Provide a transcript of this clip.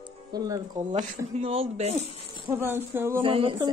Kollarım. Kollar. Ne oldu be? Tabağın üstüne.